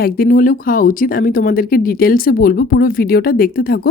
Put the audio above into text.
একদিন হলেও খাওয়া উচিত। আমি তোমাদেরকে ডিটেলসে বলবো, পুরো ভিডিওটা দেখতে থাকো।